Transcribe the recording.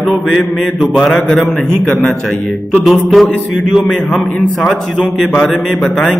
Microwave में दोबारा गर्म नहीं करना चाहिए। तो दोस्तों, इस वीडियो में हम इन 7 चीजों के बारे में बताएंगे।